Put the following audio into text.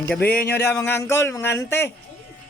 Gabi nyo da mga angkol, mga ante.